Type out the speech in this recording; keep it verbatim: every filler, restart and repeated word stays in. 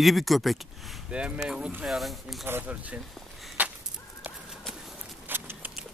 İri bir köpek. Beğenmeyi unutmayalım İmparator için.